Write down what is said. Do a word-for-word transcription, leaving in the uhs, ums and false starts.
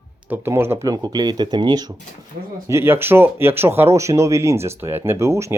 Тобто можна пленку клеїти темнішу. Можна Я- Якщо, якщо хороші нові лінзи стоять, не беушні,